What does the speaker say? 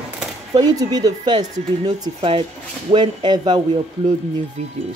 for you to be the first to be notified whenever we upload new videos.